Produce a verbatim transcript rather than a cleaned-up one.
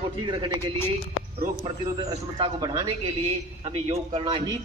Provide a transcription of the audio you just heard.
को ठीक रखने के लिए, रोग प्रतिरोधक क्षमता को बढ़ाने के लिए हमें योग करना ही।